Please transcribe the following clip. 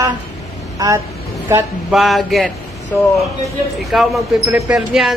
at cut baguette. So, ikaw magpe-prepare niyan.